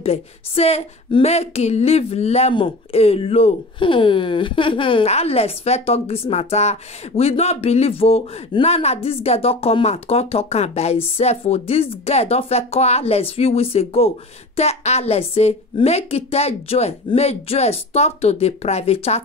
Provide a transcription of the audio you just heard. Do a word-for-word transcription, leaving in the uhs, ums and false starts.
Say make e leave Lemon alone. Hmm. Alex first talk this matter. We no believe o. Now na this girl don come out come talk am by herself o. This girl don first call Alex few weeks ago, tell Alex say make e tell Joy, make Joy stop to dey private chat.